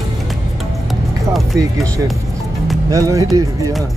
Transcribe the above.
Kaffeegeschäft. Ja Leute, wir